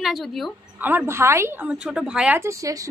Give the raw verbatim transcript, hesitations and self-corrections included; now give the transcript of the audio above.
না যদিও, আমার ভাই, আমার ছোট ভাই আছে, সে।